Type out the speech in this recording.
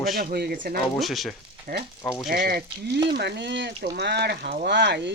ভাজা হয়ে গেছে না? অবশেষে। হ্যাঁ। অবশেষে। হ্যাঁ, কি মানে তোমার হাওয়া। এই।